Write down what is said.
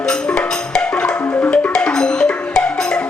(no speech)